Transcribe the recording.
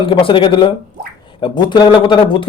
পাশে রেখে দিল। বুথ খেলাগুলো কোথায়? বুথ।